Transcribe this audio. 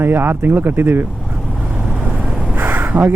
6 ತಿಂಗಳು ಕಟ್ಟಿದ್ದೀವಿ. ಹಾಗೆ.